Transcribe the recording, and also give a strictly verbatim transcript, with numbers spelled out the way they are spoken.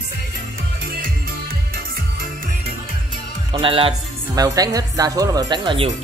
Con này là mèo trắng hết, đa số là mèo trắng là nhiều.